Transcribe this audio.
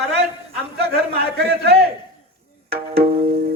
महाराज, आमचं घर माळकऱ्याचं आहे.